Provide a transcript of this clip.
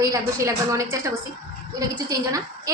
এই লাগবে, সেই লাগবে, আমি অনেক চেষ্টা করছি, এটা কিছু চেঞ্জ হয় না।